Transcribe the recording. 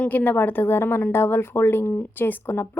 కింద పడుతుంది కదా మనం డబల్ ఫోల్డింగ్ చేసుకున్నప్పుడు.